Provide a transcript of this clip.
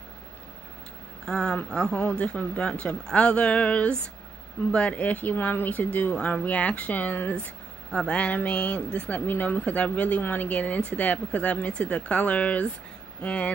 A whole different bunch of others. But if you want me to do reactions of anime, just let me know, because I really want to get into that, because I'm into the colors and